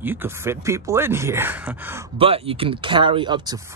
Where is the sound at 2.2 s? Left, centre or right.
Centre.